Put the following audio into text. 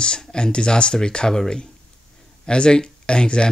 And disaster recovery. As an example.